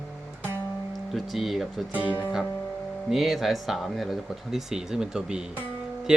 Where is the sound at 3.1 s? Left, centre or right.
Centre.